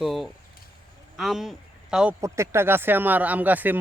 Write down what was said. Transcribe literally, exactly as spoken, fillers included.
তো আম তাও প্রত্যেকটা গাছে আমার আম গাছে।